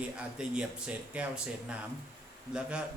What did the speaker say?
อาจจะเหยียบเศษแก้วเศษหนามแล้วก็